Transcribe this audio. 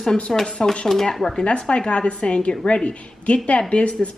Some sort of social network. And that's why God is saying, get ready. Get that business.